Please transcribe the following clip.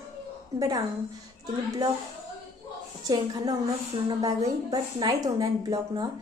But ang tini vlog chengkha nongno phunukna bagwi, but nai tongdi ani vlog no.